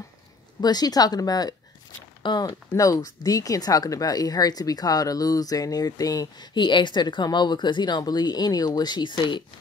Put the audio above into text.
But she talking about, no, Deacon talking about it hurt to be called a loser and everything. He asked her to come over because he don't believe any of what she said.